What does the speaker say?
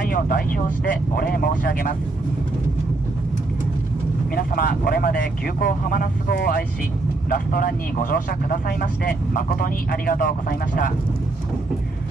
を代表してお礼申し上げます。皆様、これまで急行はまなす号を愛し、ラストランにご乗車くださいまして誠にありがとうございました。